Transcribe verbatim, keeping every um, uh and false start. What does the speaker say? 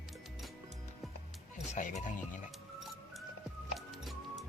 ใส่ไปทั้งอย่างนี้แหละ